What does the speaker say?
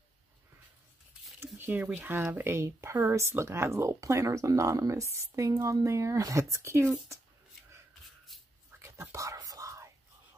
Here we have a purse. Look, it has a little Planners Anonymous thing on there. That's cute. Look at the butterfly.